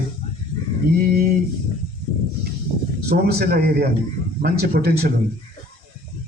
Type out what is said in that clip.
ఈ సోమశిల ఏరియాని మంచి పొటెన్షియల్ ఉంది.